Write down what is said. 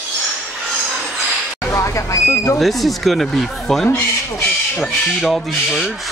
This is going to be fun. Got to feed all these birds.